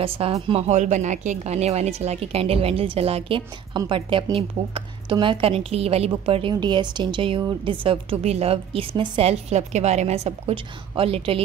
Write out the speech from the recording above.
सा माहौल बना के, गाने वाने चला के, कैंडल वैंडल जला के हम पढ़ते हैं अपनी बुक। तो मैं करंटली ये वाली बुक पढ़ रही हूँ, Dear Stranger You Deserve to Be Loved। इसमें सेल्फ लव के बारे में सब कुछ और लिटरली।